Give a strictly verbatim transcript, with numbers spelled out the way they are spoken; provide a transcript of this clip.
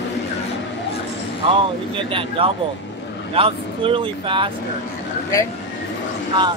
Oh, he did that double. That was clearly faster. Okay. Uh,